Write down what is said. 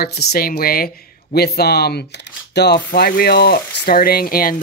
The same way with the flywheel starting and